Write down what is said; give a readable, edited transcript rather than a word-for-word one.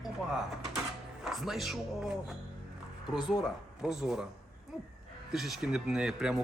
Опа! Знайшов! Прозора, прозора. Ну, трішечки не прямо.